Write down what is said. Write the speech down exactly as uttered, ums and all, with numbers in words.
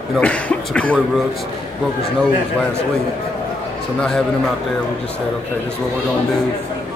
You know, Ja'Corey Rooks broke his nose last week. So not having him out there, we just said, okay, this is what we're gonna do.